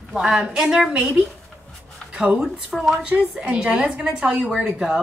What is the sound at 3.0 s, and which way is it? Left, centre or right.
A woman's voice, centre.